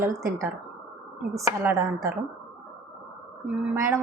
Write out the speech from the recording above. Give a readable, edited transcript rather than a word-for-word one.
తింటారు. ఇది సలాడ్ అంటారు. మేడం.